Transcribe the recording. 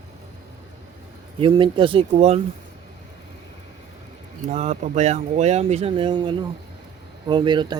Yung mint kasi kuwan, napabayaan ko kaya minsan yung ano, oh, meron tayo.